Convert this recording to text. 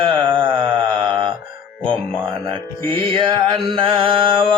ಒಮ್ಮನಕ್ಕಿಯ ಅನ್ನವ.